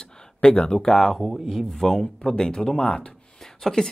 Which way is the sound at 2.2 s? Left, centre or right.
Centre.